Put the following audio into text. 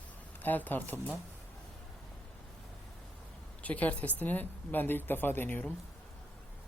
El tartımla. Çeker testini ben de ilk defa deniyorum.